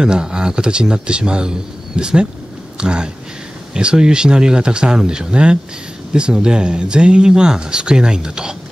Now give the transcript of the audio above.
うな形になってしまうんですね。はい。そういうシナリオがたくさんあるんでしょうね。ですので、全員は救えないんだと。